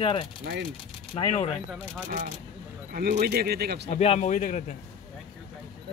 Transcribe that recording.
जा रहा है। 9 हो रहा है। हाँ, हमें वही देख रहे थे कब से। अभी हम वही देख रहे थे।